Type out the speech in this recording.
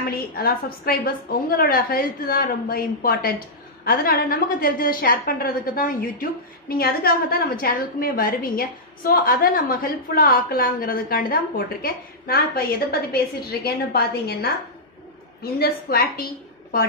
Family, அதான் subscribers, உங்களோட health தான் ரொம்ப இம்பார்ட்டண்ட். அதனால நமக்கு தெரிஞ்சதை ஷேர் பண்ணுறதுக்கு தான் யூடியூப். நீங்கள் அதுக்காக தான் நம்ம சேனலுக்குமே வருவீங்க. ஸோ அதை நம்ம ஹெல்ப்ஃபுல்லாக ஆக்கலாங்கிறதுக்காண்டி தான் போட்டிருக்கேன். நான் இப்போ எதை பற்றி பேசிகிட்டு இருக்கேன்னு பார்த்தீங்கன்னா, இந்த ஸ்குவாட்டி.